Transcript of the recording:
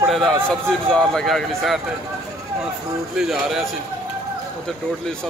کپڑے دا، سبزی بازار لگیا اگلی سائیڈ تے۔ ہن فروٹ لئی جا رہے اسیں اوتھے۔ ٹوٹلی۔